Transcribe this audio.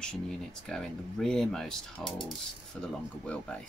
Units go in the rearmost holes for the longer wheelbase.